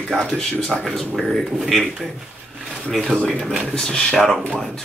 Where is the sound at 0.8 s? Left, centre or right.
Centre.